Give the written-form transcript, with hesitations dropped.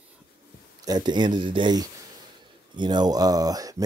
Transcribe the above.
At the end of the day, you know,